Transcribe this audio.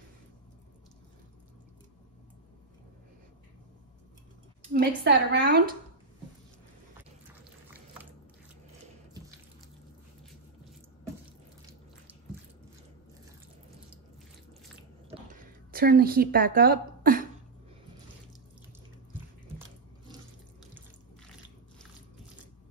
Mix that around. Turn the heat back up.